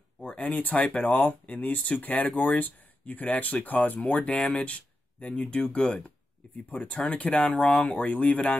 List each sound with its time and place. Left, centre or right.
0.2 s speech: left
7.5 s speech: centre
7.8 s speech: left